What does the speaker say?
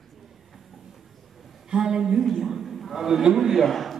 Hallelujah. Hallelujah.